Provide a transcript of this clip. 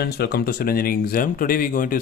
Friends, welcome to Civil Engineering Exam. Today we are going to